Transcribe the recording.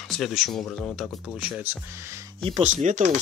Следующим образом вот так вот получается. И после этого